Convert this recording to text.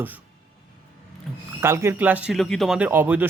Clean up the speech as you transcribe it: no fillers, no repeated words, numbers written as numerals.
কালকের ক্লাস ছিল কি তোমাদের অবৈধ।